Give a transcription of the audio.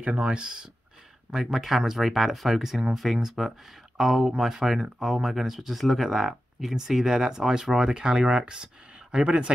A nice, my camera's very bad at focusing on things, but oh my phone, oh my goodness, just look at that. You can see there, that's Ice Rider Calyrex. I hope I didn't say